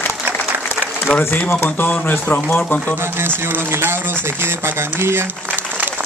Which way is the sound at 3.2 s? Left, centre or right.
Right.